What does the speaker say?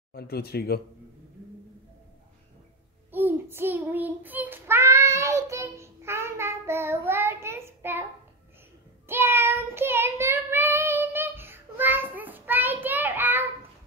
One, two, three, go. Incy weensy spider, climb up the water spout. Down came the rain and washed the spider out.